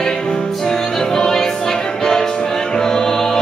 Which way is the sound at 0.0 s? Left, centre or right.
Left.